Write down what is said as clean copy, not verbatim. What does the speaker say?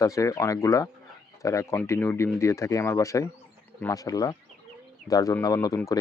আছে অনেকগুলা, তারা কন্টিনিউ ডিম দিয়ে থাকে আমার বাসায় মাশাআল্লাহ। যার জন্য আবার নতুন করে।